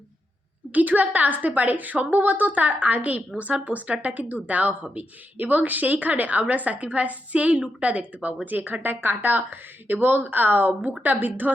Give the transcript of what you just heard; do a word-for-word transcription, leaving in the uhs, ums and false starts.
কিছু একটা আসতে পারে। সম্ভবত তার আগেই মোশন পোস্টারটা কিন্তু দেওয়া হবে এবং সেইখানে আমরা সাকিব ভাইয়ের সেই লুকটা দেখতে পাবো যে এখানটায় কাটা এবং মুখটা বিধ্বস্ত।